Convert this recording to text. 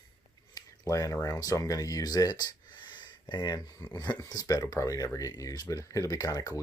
laying around, so I'm going to use it. And this bed will probably never get used, but it'll be kind of cool.